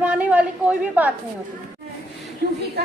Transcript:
आने वाली कोई भी बात नहीं होती, क्योंकि।